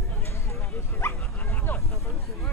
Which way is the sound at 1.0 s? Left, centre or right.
Left.